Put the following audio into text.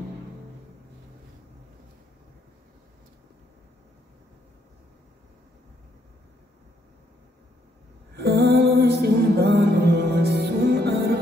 Haluaisin vaan olla sun.